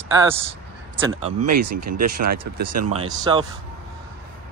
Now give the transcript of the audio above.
S. It's in amazing condition. I took this in myself.